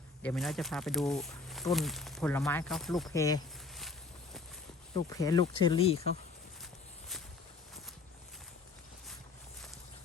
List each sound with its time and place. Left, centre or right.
0.2 s speech: centre
3.1 s speech: centre
4.9 s speech: centre